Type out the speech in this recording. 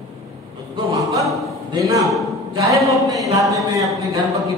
उसको वहां पर देना, चाहे वो अपने इलाके में अपने घर पर।